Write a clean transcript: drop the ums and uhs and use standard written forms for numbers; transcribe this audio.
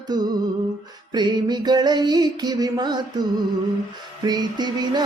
ಪ್ರೇಮಿಗಳ ಈ ಕಿವಿ ಮಾತು, ಪ್ರೀತಿ ವಿನ.